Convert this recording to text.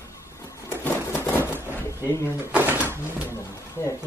Kei mi ni.